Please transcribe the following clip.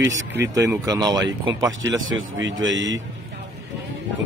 Inscrito aí no canal aí, compartilha seus vídeos aí.